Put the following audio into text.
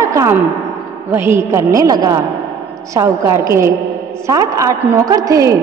काम वही करने लगा। साहूकार के 7-8 नौकर थे।